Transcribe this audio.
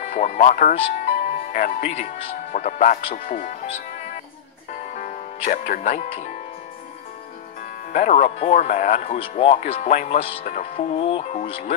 For mockers, and beatings for the backs of fools. Chapter 19. Better a poor man whose walk is blameless than a fool whose lips